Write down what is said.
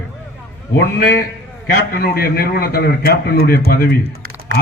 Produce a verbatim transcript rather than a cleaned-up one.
ஒன்னு கேப்டனுடைய நிறுவன தலைவர் கேப்டனுடைய பதவி.